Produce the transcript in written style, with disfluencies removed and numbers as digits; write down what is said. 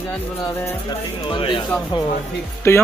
Design बना रहे हैं मंदिर का। तो यहाँ।